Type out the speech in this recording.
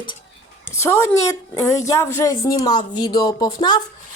Сьогодні я вже знімав відео по FNAF.